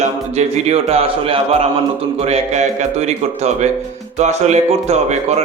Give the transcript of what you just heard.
যে ভিডিওটা আসলে আবার আমার নতুন করে একা একা তৈরি করতে হবে। তো আসলে করতে হবে, করার।